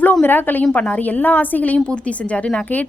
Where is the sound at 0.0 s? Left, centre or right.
Left.